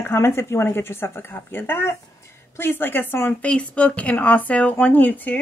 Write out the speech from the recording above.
Comments if you want to get yourself a copy of that. Please like us on Facebook and also on YouTube.